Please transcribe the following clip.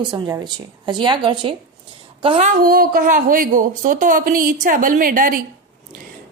સમજાવે છે. હજી આગળ છે, કહા હુઓ કહા હોય ગો, સો તો અપની ઈચ્છા બલ મેં ડારી.